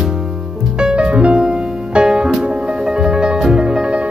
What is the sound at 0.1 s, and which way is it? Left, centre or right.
Music, centre.